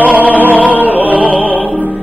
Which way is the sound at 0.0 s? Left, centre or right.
Right.